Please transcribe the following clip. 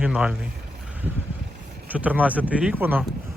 Оригінальний. 14 рік вона.